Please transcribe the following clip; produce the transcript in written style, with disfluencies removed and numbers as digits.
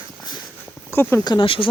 Копанка наша.